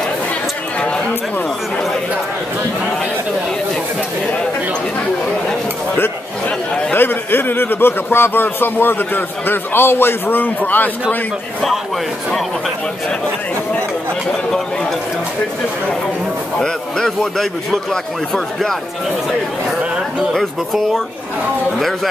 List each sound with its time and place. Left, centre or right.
6.9 s a man's voice: left
16.5 s speech: centre
17.2 s a man's voice: centre
20.3 s speech: centre